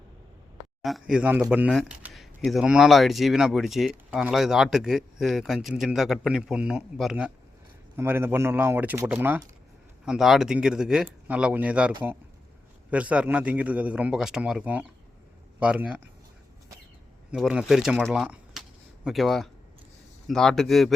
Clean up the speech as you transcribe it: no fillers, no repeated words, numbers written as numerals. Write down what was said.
இதுதான் அந்த பன்னு. இது ரொம்ப நாள் ஆகிடுச்சி, வீணாக போயிடுச்சு. அதனால் இது ஆட்டுக்கு இது கொஞ்சம் சின்ன சின்னதாக கட் பண்ணி போடணும். பாருங்கள், இந்த மாதிரி இந்த பண்ணுலாம் உடச்சி போட்டோம்னா அந்த ஆடு திங்கிறதுக்கு நல்லா கொஞ்சம் இதாக இருக்கும். பெருசாக இருக்குன்னா திங்கிறதுக்கு அதுக்கு ரொம்ப கஷ்டமாக இருக்கும். பாருங்கள், இங்கே பாருங்கள், பேரிச்சம்பழம்லாம். ஓகேவா? இந்த ஆட்டுக்கு.